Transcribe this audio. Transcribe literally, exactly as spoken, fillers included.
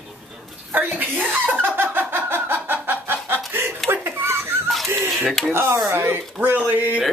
Are you? Chicken All right, really?